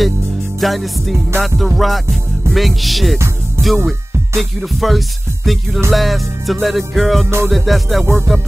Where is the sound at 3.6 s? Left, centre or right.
Right.